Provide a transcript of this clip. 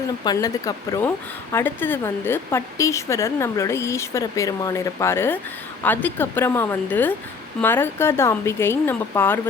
பண்ணதுக்கப்புறம் அடுத்தது வந்து பட்டீஸ்வரர் நம்மளோட ஈஸ்வர பெருமான் இருப்பார். அதுக்கப்புறமா வந்து மரகதாம்பிகைன்னு நம்ம பார்வதி.